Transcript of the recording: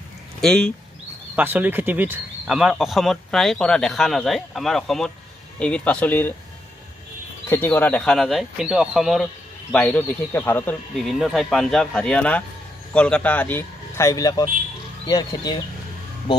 এই পাচলি খেতিবিধ আমাৰ অসমত প্ৰায় কৰা দেখা নাযায়। আমাৰ অসমত এইবিধ পাচলিৰ খেতি কৰা দেখা নাযায়, কিন্তু অসমৰ বাহিৰত, বিশেষকৈ ভাৰতৰ বিভিন্ন ঠাইত, পাঞ্জাৱ, হাৰিয়ানা, কলকাতা আদি ঠাইবিলাকত ইয়াৰ খেতি।